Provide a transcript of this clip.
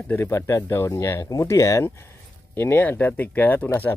daripada daunnya. Kemudian ini ada 3 tunas.